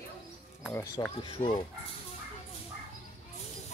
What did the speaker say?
Olha só que show.